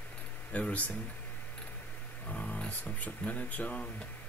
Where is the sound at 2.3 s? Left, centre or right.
Left.